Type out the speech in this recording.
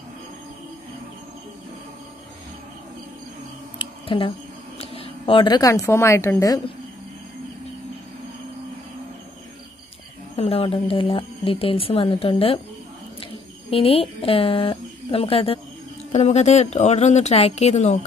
കണ്ടോ, order confirm ആയിട്ടുണ്ട്. നമ്മുടെ ഓർഡറിന്റെ എല്ലാ ഡീറ്റെയിൽസും വന്നിട്ടുണ്ട്. ഇനി നമുക്കത് ഓർഡർ ഒന്ന് ട്രാക്ക് ചെയ്ത് നോക്കാം.